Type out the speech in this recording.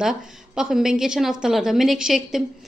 Bakın ben geçen haftalarda menekşe ektim.